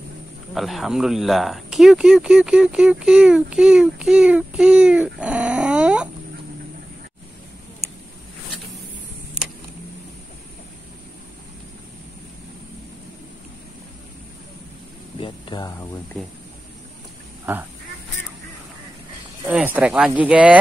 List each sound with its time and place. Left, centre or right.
0.6 s speech: centre
15.1 s a sound: centre
17.5 s speech: centre
19.4 s speech: centre